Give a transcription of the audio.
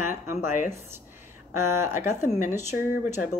I'm biased. I got the miniature, which I believe